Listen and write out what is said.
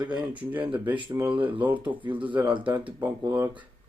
Ayın 3. ayında 5 numaralı Lord of Yıldızlar alternatif banko olarak.